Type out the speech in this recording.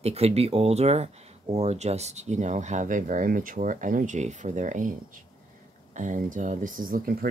They could be older or just, you know, have a very mature energy for their age. And this is looking pretty.